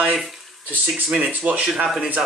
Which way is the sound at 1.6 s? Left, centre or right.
Centre.